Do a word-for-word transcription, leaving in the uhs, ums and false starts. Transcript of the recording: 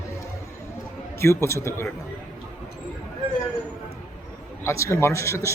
কেউ পছন্দ করে না। আজকাল মানুষের সাথে।